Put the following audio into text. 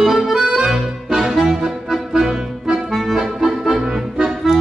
(no speech)